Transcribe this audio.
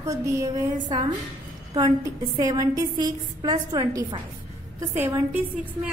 आपको दिए हुए सम 76 प्लस 25, तो 76 में।